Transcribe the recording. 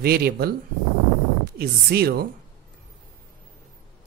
Variable is 0.